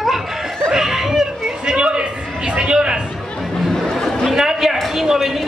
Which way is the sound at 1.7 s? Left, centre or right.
Right.